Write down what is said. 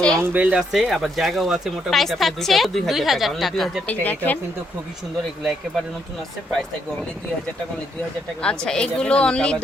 Long belt আছে, আবার জায়গাও আছে মোটামুটি। প্রাইস থাকছে 2000 টাকা। 2000 টাকা। এটাও কিন্তু খুবই সুন্দর, এগুলো একেবারে নতুন আছে। প্রাইস থাকবে অনলি 2000 টাকা, অনলি 2000 টাকা। আচ্ছা, এগুলো অনলি।